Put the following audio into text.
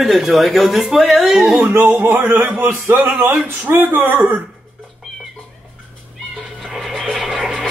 Do I go this way? Oh no, my name was said and I'm triggered!